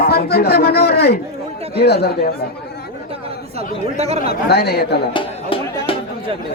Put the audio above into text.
पंचांच्या मनावर राहील. 1,500 द्या यांना. नाही नाही, एकाला.